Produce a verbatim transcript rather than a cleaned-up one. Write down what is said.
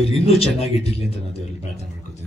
ಇನ್ನೂ ಚೆನ್ನಾಗಿ ಇಟ್ಟಿರ್ಲಿ ಅಂತ ನಾನು ದೇವರಲ್ಲಿ ಪ್ರಾರ್ಥನೆ ಮಾಡ್ಕೊತೀನಿ.